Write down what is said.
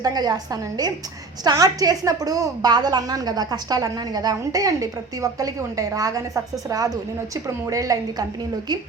చేస్తానండి. స్టార్ట్ చేసినప్పుడు బాధలు అన్నాను కదా, కష్టాలు అన్నాను కదా, ఉంటాయండి, ప్రతి ఒక్కరికి ఉంటాయి. రాగానే సక్సెస్ రాదు. నేను వచ్చి ఇప్పుడు 3 ఏళ్ళు అయింది కంపెనీలోకి.